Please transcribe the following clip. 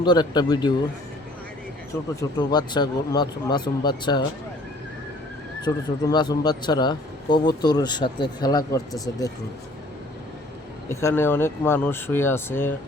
সুন্দর একটা ভিডিও। ছোট ছোট বাচ্চা, মাসুম বাচ্চা, ছোট ছোট মাসুম বাচ্চারা কবুতরের সাথে খেলা করতেছে। দেখুন, এখানে অনেক মানুষ শুয়ে আছে।